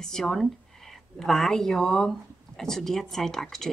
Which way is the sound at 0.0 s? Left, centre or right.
Centre.